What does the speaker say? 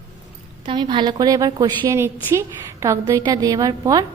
তো আমি ভালো করে এবার কষিয়ে নিচ্ছি। টক দইটা দেওয়ার পর।